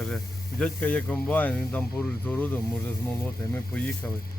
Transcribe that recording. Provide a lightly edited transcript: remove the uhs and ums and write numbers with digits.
Каже, у дядька є комбайн, він там поруч з городом може змолоти. Ми поїхали.